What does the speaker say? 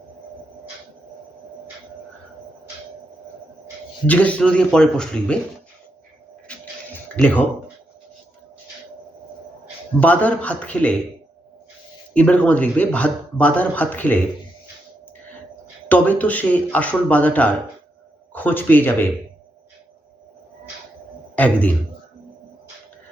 জিজ্ঞাসা চিহ্ন দিয়ে পরের প্রশ্ন লিখবে, লেখো, বাদার ভাত খেলে, এবার কমা লিখবে, বাদার ভাত খেলে তবে তো সে আসল বাদাটার খোঁজ পেয়ে যাবে একদিন।